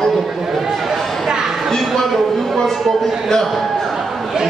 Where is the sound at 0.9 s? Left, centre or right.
Centre.